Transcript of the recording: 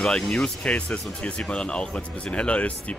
Jeweiligen Use Cases, und hier sieht man dann auch, wenn es ein bisschen heller ist, die